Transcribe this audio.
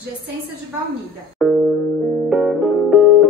De essência de baunilha.